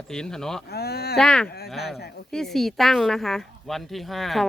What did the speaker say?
ฐินเนาะ จ้า ใช่ใช่โอเค ที่สี่ตั้งนะคะ วันที่5